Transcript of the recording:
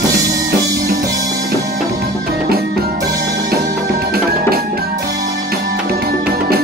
(no speech)